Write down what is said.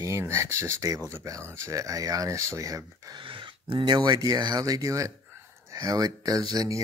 That's just able to balance it. I honestly have no idea how they do it, how it does any